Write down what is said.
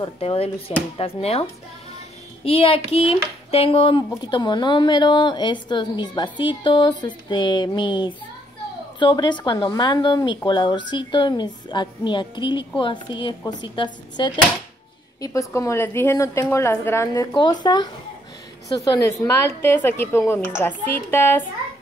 Sorteo de Lucianitas Nails. Y aquí tengo un poquito monómero, estos mis vasitos, mis sobres cuando mando, mi coladorcito, mi acrílico, así, cositas, etcétera. Y pues como les dije, no tengo las grandes cosas. Estos son esmaltes, aquí pongo mis gasitas.